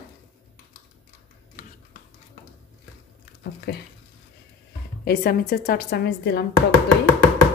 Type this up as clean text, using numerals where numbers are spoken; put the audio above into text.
ওকে, এই চামচে 4 চামচ দিলাম টক দই।